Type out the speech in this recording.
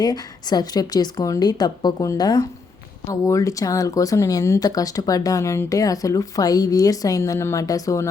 Subscribe చేసుకోండి తప్పకుండా. ఆ ఓల్డ్ ఛానల్ కోసం నేను ఎంత కష్టపడ్డానంటే అసలు 5 ఇయర్స్ అయిందన్నమాట. సో.